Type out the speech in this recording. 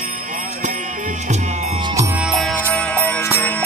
Hare Krishna.